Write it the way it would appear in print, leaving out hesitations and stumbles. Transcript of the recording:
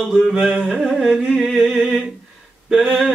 Kaldır beni.